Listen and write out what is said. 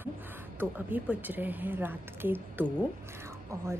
तो अभी बज रहे हैं रात के 2 और।